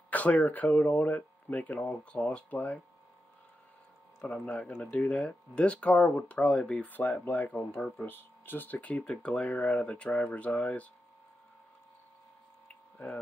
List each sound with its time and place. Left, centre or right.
0.1 s speech: centre
4.3 s speech: centre
12.9 s speech: centre